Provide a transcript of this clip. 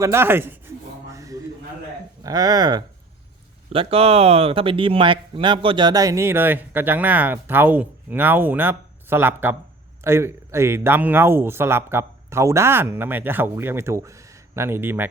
กันได้ ความมันอยู่ที่ตรงนั้นแหละ เออ แล้วก็ถ้าเป็น D-Max นะครับก็จะได้นี่เลย กระจังหน้าเทาเงานะครับสลับกับไอ้ดำเงาสลับกับเทาด้านนะแม่เจ้าเรียกไม่ถูกนั่นนี่ D-Max.